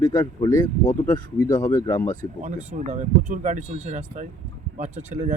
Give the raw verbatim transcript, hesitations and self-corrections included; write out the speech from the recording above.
বিকাশ হলে কতটা সুবিধা হবে গ্রামবাসীর পক্ষে? অনেক সুবিধা হবে, প্রচুর গাড়ি চলছে রাস্তায়, বাচ্চা ছেলে।